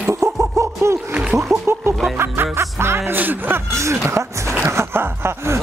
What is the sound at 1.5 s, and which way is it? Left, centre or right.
Music, right.